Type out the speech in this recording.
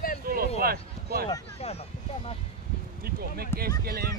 Tulo, vai. Niko, me keskelle.